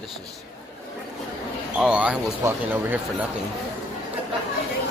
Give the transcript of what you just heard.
This is. Oh, I was walking over here for nothing.